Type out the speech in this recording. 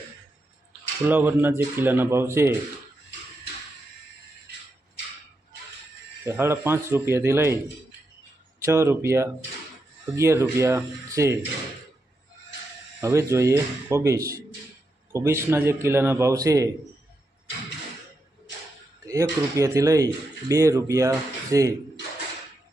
ફુલાવરના જે કિલ્લાના ભાવ છે તે 5.5 રૂપિયાથી લઈ 6 રૂપિયા, 11 રૂપિયા છે. હવે જોઈએ કોબીજ. કોબીજના જે કિલ્લાના ભાવ છે તે 1 રૂપિયાથી લઈ 2 રૂપિયા છે.